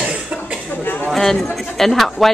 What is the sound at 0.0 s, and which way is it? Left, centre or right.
Cough, right.